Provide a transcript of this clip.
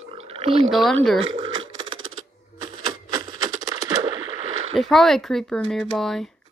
He can go under. There's probably a creeper nearby.